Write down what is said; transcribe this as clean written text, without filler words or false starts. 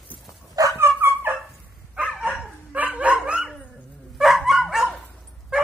(no speech)